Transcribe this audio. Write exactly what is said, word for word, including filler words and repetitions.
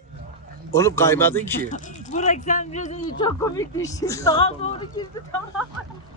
Oğlum kaymadın ki. Burak sen biraz önce çok komik düştün. Sağa doğru girdi tamam.